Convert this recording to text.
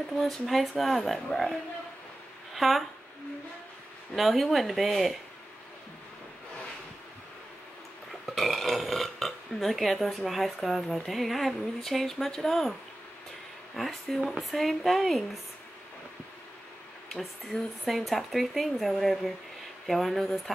The ones from high school, I was like, bruh. Huh? No, he went to bed. Looking at those from my high school, I was like, dang, I haven't really changed much at all. I still want the same things. It's still the same top 3 things or whatever. If y'all want to know those top